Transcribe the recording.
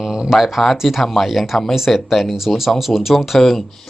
บายพาสที่ทำใหม่ยังทำไม่เสร็จแต่ 1020 ช่วงเทิง